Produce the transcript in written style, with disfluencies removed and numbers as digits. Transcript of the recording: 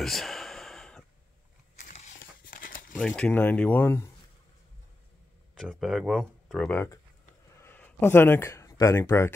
1991, Jeff Bagwell, throwback, authentic, batting practice.